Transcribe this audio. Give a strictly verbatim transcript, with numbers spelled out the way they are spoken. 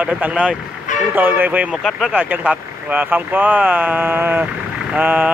Đến tận nơi. Chúng tôi quay phim một cách rất là chân thật và không có uh,